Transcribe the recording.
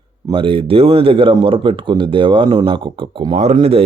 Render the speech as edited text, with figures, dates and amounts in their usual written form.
మరి దేవుని దగ్గర మొరపెట్టుకుంది, దేవా నువ్వు నాకు ఒక కుమారుని.